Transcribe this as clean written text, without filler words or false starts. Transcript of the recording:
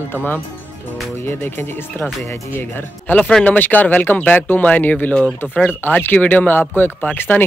तमाम। तो ये देखें जी, इस तरह से है जी ये घर। हेलो फ्रेंड, नमस्कार, welcome back to my new vlog। तो फ्रेंड्स, आज की वीडियो में आपको एक पाकिस्तानी।